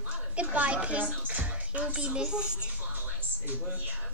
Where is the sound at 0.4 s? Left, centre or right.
Right.